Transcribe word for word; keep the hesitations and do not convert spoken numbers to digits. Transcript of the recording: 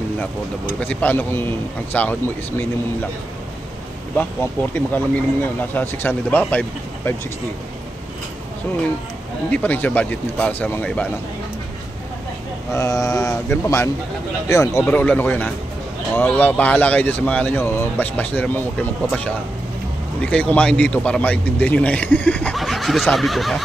Na affordable. Kasi paano kung ang sahod mo is minimum lang? Diba? one forty, magkano minimum ngayon? Nasa six hundred ba? five, five sixty. So, hindi pa rin siya budget meal para sa mga iba, no? Uh, ganun pa man, yun, overall ano ko yun, ha? O, bahala kayo dyan sa mga ano nyo, bash-bash na naman, huwag kayo magpabash, ha? Hindi kayo kumain dito para maintindihan nyo na eh. Sinasabi ko, ha?